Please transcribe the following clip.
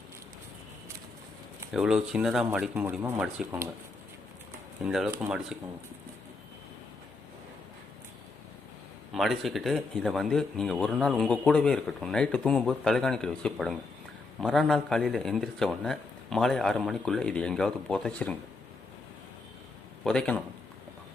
எவ்வளோ சின்னதாக மடிக்க முடியுமோ மடிச்சுக்கோங்க. இந்த அளவுக்கு மடிச்சுக்கோங்க. மடிச்சுக்கிட்டு இதை வந்து நீங்கள் ஒரு நாள் உங்கள் கூடவே இருக்கட்டும். நைட்டு தூங்கும்போது தலைகாணிக்கிற வச்சு படுங்க. மறுநாள் காலையில் எந்திரிச்ச உடனே மாலை 6 மணிக்குள்ளே இது எங்கேயாவது புதைச்சிருங்க. புதைக்கணும்.